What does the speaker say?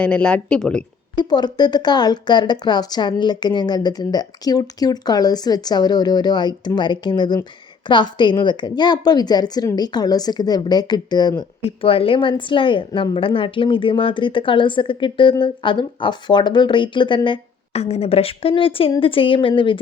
എല്ലാം അടിപൊളി. ഈ പുറത്തത്തൊക്കെ ആൾക്കാരുടെ ക്രാഫ്റ്റ് ചാനലിലൊക്കെ ഞാൻ കണ്ടിട്ടുണ്ട്, cute cute colours വെച്ച് അവർ ഓരോരോ ഐറ്റം വരയ്ക്കുന്നതും ക്രാഫ്റ്റ് ചെയ്യുന്നതൊക്കെ. ഞാൻ അപ്പോൾ വിചാരിച്ചിട്ടുണ്ട് ഈ കളേഴ്സൊക്കെ ഇത് എവിടെയാണ് കിട്ടുകയെന്ന്. ഇപ്പോൾ അല്ലേ മനസ്സിലായ നമ്മുടെ നാട്ടിലും ഇതേമാതിരിത്തെ കളേഴ്സൊക്കെ കിട്ടുമെന്ന്, അതും അഫോർഡബിൾ റേറ്റിൽ തന്നെ. അങ്ങനെ ബ്രഷ് പെൻ വെച്ച് എന്ത് ചെയ്യുമെന്ന്.